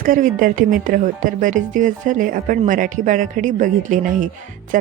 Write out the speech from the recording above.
नमस्कार विद्यार्थी मित्र हो, तर बरेच दिवस झाले आपण मराठी बाराखडी बघितली नाही. चला.